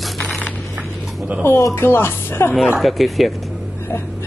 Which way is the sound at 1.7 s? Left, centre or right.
Left.